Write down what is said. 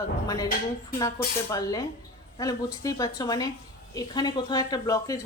মানে রিমুভ না করতে পারলে তাহলে বুঝতেই পারছো, মানে এখানে কোথাও একটা ব্লকেজ।